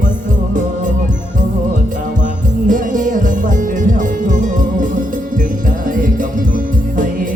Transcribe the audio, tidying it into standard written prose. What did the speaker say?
ว่าโสดโอ้ตะวันให้รางวัลเดือนทำโทษถึงได้กำหนดให้